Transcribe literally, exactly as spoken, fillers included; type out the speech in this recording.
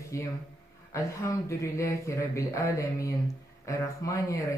Альхамдулиллахи раббил алямин. Ар-Рахмани.